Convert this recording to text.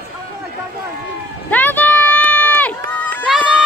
Давай! Давай!